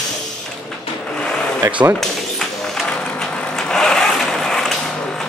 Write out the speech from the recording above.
Excellent.